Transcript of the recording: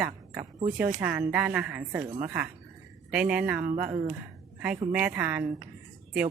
จักกับผู้เชี่ยวชาญด้านอาหารเสริมอะค่ะ ได้แนะนำว่าให้คุณแม่ทานเจล